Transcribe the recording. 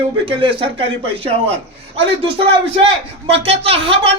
उभे केले सरकारी पैशावर. आणि दुसरा विषय, मक्याचा हा.